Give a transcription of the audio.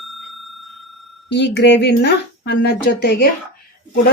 ಈ ಗ್ರೇವಿನ ಅನ್ನದ ಜೊತೆಗೆ ಕೂಡ.